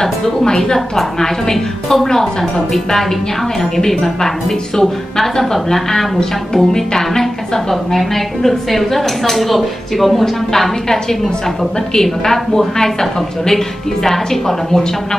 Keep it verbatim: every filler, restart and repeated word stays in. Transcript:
Giặt giũ máy giặt thoải mái cho mình, không lo sản phẩm bị bai bị nhão hay là cái bề mặt vải nó bị xù. Mã sản phẩm là A một trăm bốn mươi tám này. Các sản phẩm ngày hôm nay cũng được sale rất là sâu rồi, chỉ có một trăm tám mươi k trên một sản phẩm bất kỳ, và các mua hai sản phẩm trở lên thì giá chỉ còn là một trăm năm mươi.